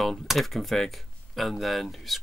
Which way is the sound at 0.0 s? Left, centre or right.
Centre.